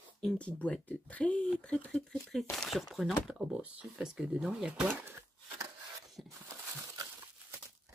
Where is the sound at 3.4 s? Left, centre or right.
Right.